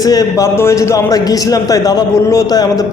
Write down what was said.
সে বাধ্য হয়ে যেহেতু আমরা গিয়েছিলাম, তাই দাদা বললো, তাই আমাদের।